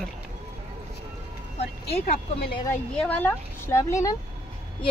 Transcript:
और एक आपको मिलेगा ये वाला स्लब लिनन। ये।